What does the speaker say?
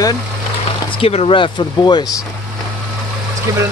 Good. Let's give it a rev for the boys. Let's give it a